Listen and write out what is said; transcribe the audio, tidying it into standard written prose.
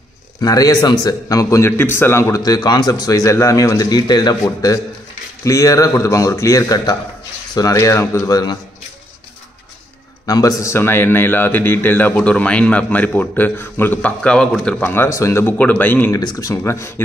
நிறைய சம்ஸ் நமக்கு கொஞ்சம் டிப்ஸ் எல்லாம் கொடுத்து கான்செப்ட்ஸ் வைஸ் எல்லாமே வந்து டீட்டெயில்டாக போட்டு கிளியராக கொடுத்துருப்பாங்க, ஒரு கிளியர் கட்டாக. ஸோ நிறையா நமக்கு இது பாருங்க, நம்பர் சிஸ்டம்னா என்ன எல்லாத்தையும் டீட்டெயில்டாக போட்டு ஒரு மைண்ட் மேப் மாதிரி போட்டு உங்களுக்கு பக்காவாக கொடுத்துருப்பாங்க. ஸோ இந்த புக்கோட buying link description கொடுக்குறேன்.